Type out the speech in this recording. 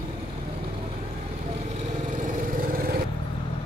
(no speech)